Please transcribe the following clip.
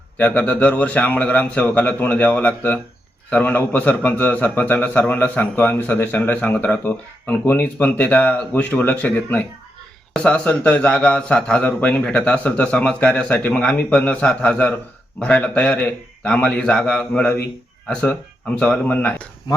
त्याकरता दरवर्षी आम्हाला ग्रामसेवकाला तोंड द्यावं लागतं. सर्वांना, उपसरपंच, सरपंचांना सर्वांना सांगतो आम्ही, सदस्यांना सांगत राहतो, पण कोणीच पण ते त्या गोष्टीवर लक्ष देत नाही. असं असेल तर जागा 7,000 रुपयांनी भेटत असेल तर समाजकार्यासाठी मग आम्ही पण 7,000 भरायला तयार आहे, तर आम्हाला ही जागा मिळावी असं आमचं वालं म्हणणं आहे.